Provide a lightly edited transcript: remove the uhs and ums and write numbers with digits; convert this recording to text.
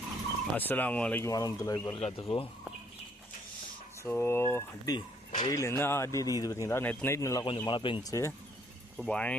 அஸ்ஸலாமு அலைக்கும் வரமத்துல்லாஹி வபரகாத்துஹு. ஸோ அடி வெயில் என்ன அடி அடிக்குது பார்த்தீங்களா? நேற்று நைட் நல்லா கொஞ்சம் மழை பெஞ்சிச்சு. ஸோ.